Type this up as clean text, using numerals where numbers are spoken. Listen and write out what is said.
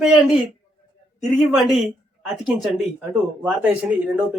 వేయండి, తిరిగివ్వండి, అతికించండి అంటూ వార్త వేసింది రెండో.